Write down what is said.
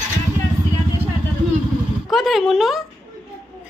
কোথায় মুনু?